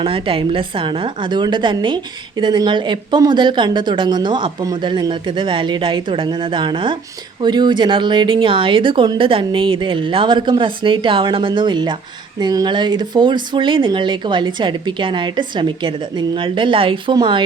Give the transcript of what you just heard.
Timeless ആണ്. അതുകൊണ്ട് തന്നെ ഇത് നിങ്ങൾ എപ്പം മുതൽ കണ്ടു തുടങ്ങുന്നോ അപ്പം മുതൽ നിങ്ങൾക്കിത് വാലിഡായി തുടങ്ങുന്നതാണ്. ഒരു ജനറൽ റീഡിംഗ് ആയതുകൊണ്ട് തന്നെ ഇത് എല്ലാവർക്കും റെസനേറ്റ് ആവണമെന്നുമില്ല. നിങ്ങൾ ഇത് ഫോഴ്സ്ഫുള്ളി നിങ്ങളിലേക്ക് വലിച്ചടുപ്പിക്കാനായിട്ട് ശ്രമിക്കരുത്. നിങ്ങളുടെ ലൈഫുമായി.